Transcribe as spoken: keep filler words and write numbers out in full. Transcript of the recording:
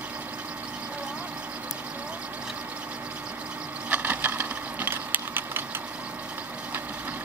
No arm.